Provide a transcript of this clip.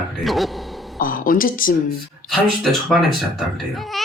그래요. 아, 언제쯤? 30대 초반에 지났다 그래요.